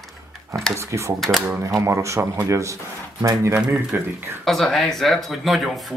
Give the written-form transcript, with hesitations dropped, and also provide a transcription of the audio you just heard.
Hát ez ki fog derülni hamarosan, hogy ez mennyire működik. Az a helyzet, hogy nagyon